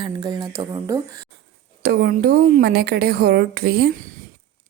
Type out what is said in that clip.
ಹಣ್ಣುಗಳನ್ನ ತೊಗೊಂಡು ಮನೆ ಕಡೆ ಹೊರಟ್ವಿ.